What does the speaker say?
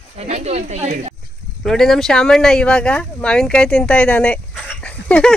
ನೋಡಿ ನಮ್ಮ ಶಾಮಣ್ಣ ಇವಾಗ ಮಾವಿನಕಾಯಿ ತಿಂತಾ ಇದ್ದಾನೆ.